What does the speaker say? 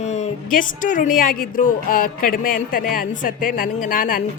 ಎಷ್ಟು ಋಣಿಯಾಗಿದ್ದರೂ ಕಡಿಮೆ ಅಂತಲೇ ಅನಿಸತ್ತೆ ನನಗೆ. ನಾನು.